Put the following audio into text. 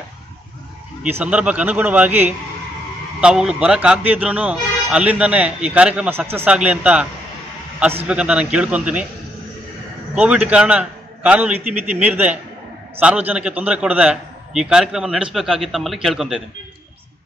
ಈ ಸಂದರ್ಭಕ್ಕೆ ಅನುಗುಣವಾಗಿ ತಾವುಗಳು ಬರೋಕ್ಕಾಗದೇ ಇದ್ರೂ ಅಲ್ಲಿಂದನೇ ಈ ಕಾರ್ಯಕ್ರಮ ಸಕ್ಸಸ್ ಆಗಲಿ ಅಂತ ಆಶಿಸ್ಬೇಕಂತ ನಾನು ಕೇಳ್ಕೊತೀನಿ. ಕೋವಿಡ್ ಕಾರಣ ಕಾನೂನು ಇತಿಮಿತಿ ಮೀರದೆ, ಸಾರ್ವಜನಿಕ ತೊಂದರೆ ಕೊಡದೆ ಈ ಕಾರ್ಯಕ್ರಮ ನಡೆಸಬೇಕಾಗಿ ತಮ್ಮಲ್ಲಿ ಕೇಳ್ಕೊತಾ ಇದ್ದೀನಿ.